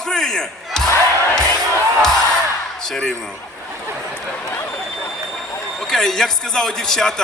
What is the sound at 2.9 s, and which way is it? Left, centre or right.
Speech, centre.